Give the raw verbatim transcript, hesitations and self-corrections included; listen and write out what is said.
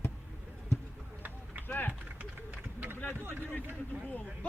Ще! Блядь, ну підніміть ту голову.